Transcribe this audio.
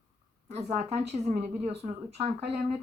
Zaten çizimini biliyorsunuz, uçan kalemle.